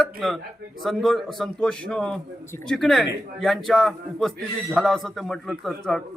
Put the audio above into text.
प्रयत्न संतोष चिकणे यांच्या उपस्थितीत झाला असं ते म्हटलं तर.